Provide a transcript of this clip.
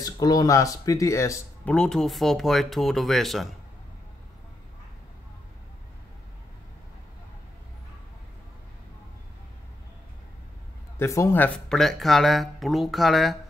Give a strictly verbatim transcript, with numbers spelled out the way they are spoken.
GLONASS B D S Bluetooth four point two version. The phone have black color, blue color,